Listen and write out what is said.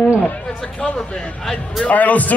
It's a cover band. All right, let's do